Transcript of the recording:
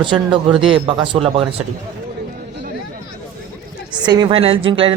प्रचंड गर्दी आहे बकासूरला बघण्यासाठी. सेमीफायनल जिंकल्यानंतर.